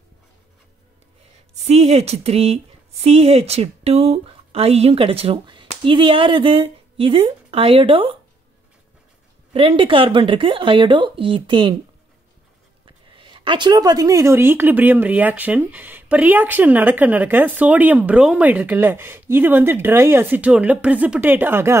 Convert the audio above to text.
CH3 CH2 ஐயும் கிடச்சிரும். இது யார் இது? இது அயோடோ, ரெண்டு கார்பன் இருக்கு, அயோடோ ஈத்தேன். ஆக்சுவலாக பார்த்தீங்கன்னா இது ஒரு ஈக்லிபிரியம் ரியாக்ஷன். இப்போ ரியாக்ஷன் நடக்க நடக்க சோடியம் புரோமைடு இருக்குல்ல, இது வந்து ட்ரை அசிட்டோனில் ப்ரிசிபிடேட் ஆக.